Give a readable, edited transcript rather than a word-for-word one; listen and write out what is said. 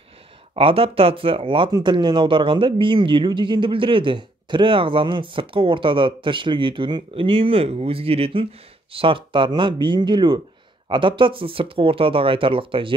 Адаптация латын тілінен аударғанда бейімделу дегенді білдіреді. Тірі ағзаның сыртқы ортада тіршілік етудің үнемі өзгеретін шарттарына бейімделуі. Адаптация сыртқы ортадағы айтарлықтай.